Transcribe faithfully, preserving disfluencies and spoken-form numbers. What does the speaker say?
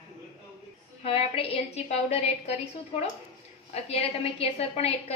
હવે આપણે એલચી પાવડર એડ કરીશું થોડો. અત્યારે તમે કેસર પણ એડ.